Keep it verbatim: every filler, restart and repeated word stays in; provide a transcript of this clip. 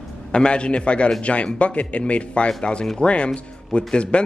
Imagine if I got a giant bucket and made five thousand grams with this benzoin.